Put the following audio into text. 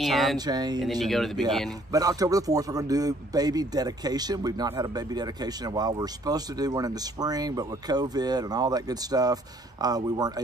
Time change, and then you go to the beginning. But October the 4th, we're going to do baby dedication. We've not had a baby dedication in a while. We're supposed to do one in the spring, but with COVID and all that good stuff, we weren't